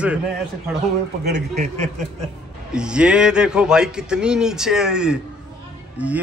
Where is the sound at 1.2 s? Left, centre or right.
Right.